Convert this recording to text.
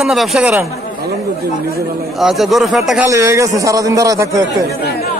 না ব্যবসা করেন? আচ্ছা, গরুর ফ্যাটটা খালি হয়ে গেছে সারাদিন দাঁড়ায় থাকতে থাকতে।